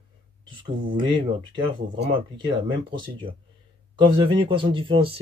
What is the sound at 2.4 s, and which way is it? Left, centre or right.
Speech, centre.